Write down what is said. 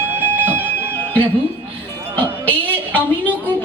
પ્રભુ, એ amino coupe.